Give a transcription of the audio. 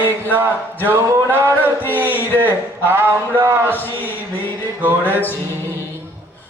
মেঘনা যমুনার তীরে আমরা শিবির গড়েছি।